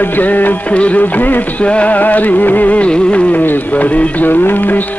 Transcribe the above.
लगे फिर भी प्यारी, बड़ी जुल्मी।